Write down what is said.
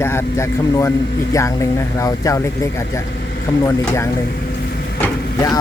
อาจจะคำนวณอีกอย่างหนึ่งนะ เราเจ้าเล็กๆ อาจจะคำนวณอีกอย่างหนึ่ง อย่าเอา